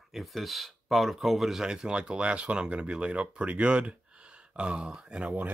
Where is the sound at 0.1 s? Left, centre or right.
Centre.